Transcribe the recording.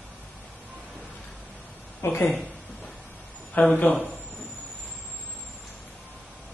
Okay, here we go.